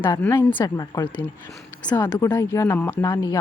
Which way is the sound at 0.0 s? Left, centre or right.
Centre.